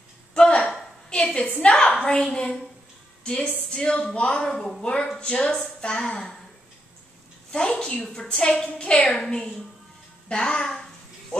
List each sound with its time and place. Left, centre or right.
0.3 s a sound: centre
1.1 s a woman's voice: centre
4.5 s a woman's voice: centre
5.2 s a woman's voice: centre
7.5 s a woman's voice: centre